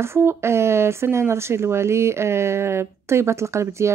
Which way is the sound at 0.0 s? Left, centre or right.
Right.